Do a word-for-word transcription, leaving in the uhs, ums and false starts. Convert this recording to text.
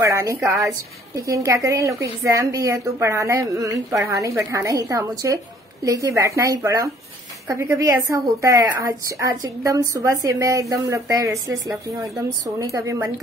पढ़ाने का आज, लेकिन क्या करें, इन लोग को एग्जाम भी है तो पढ़ाना पढ़ाने बैठाना ही था, मुझे लेके बैठना ही पड़ा। कभी कभी ऐसा होता है। आज आज एकदम सुबह से मैं एकदम लगता है रेस्टलेस लग रही हूँ, एकदम सोने का भी मन।